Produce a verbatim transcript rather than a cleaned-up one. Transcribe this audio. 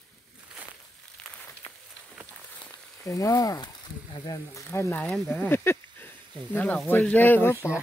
Cái nó, cái này em đấy. Nó là这热都。